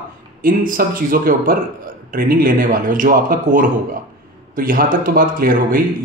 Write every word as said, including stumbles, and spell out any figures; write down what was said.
इन सब चीज़ों के ऊपर ट्रेनिंग लेने वाले हो जो आपका कोर होगा। तो यहाँ तक तो बात क्लियर हो गई।